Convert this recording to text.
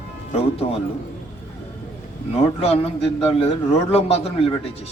ప్రభుత్వం వాళ్ళు నోట్లో అన్నం తింటారు లేదంటే రోడ్లో మాత్రం నిలబెట్టించేసి.